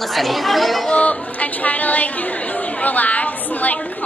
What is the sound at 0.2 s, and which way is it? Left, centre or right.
Speech, centre.